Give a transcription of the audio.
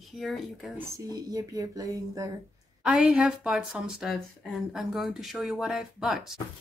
Here you can see Jipje playing there. I have bought some stuff and I'm going to show you what I've bought.